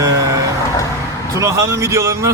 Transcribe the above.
Tunahan'ın videolarından.